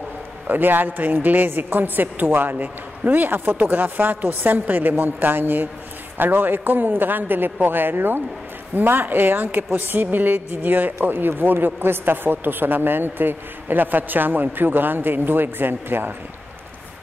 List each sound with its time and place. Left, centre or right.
0.5 s speech: right